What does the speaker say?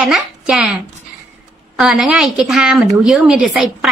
ណាចាហ្នឹងហើយគេថាមនុស្សយើងមានរាសី។